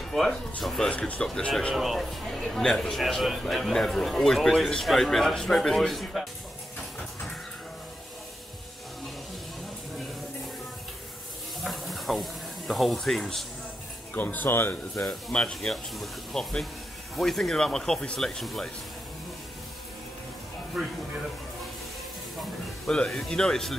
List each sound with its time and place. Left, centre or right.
0.0 s speech: centre
0.9 s speech: centre
1.8 s a man's voice: centre
11.6 s a sound: centre
14.1 s speech: left
15.0 s a man's voice: centre
20.7 s a man's voice: centre
22.8 s speech: centre